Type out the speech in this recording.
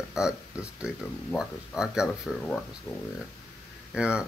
I just think the Rockets. I got a feeling the Rockets gonna win. And